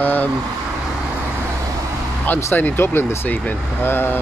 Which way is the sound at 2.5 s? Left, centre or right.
Left.